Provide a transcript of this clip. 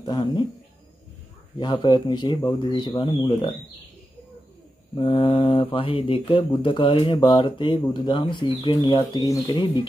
අහන්නේ යහපැවැත්ම විෂයේ බෞද්ධ දේශපාලන මූලධර්ම. 5.2 බුද්ධ කාලීන භාරතයේ බුදුදහම ශීඝ්‍රයෙන් ව්‍යාප්ත කිරීම කෙරෙහි.